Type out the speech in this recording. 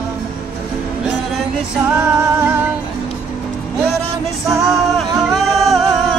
मेरे निशान, मेरा निशान।